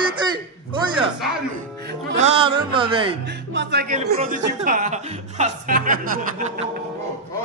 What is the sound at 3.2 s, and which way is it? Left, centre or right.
Speech, right.